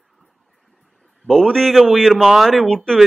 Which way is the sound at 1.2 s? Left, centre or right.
Centre.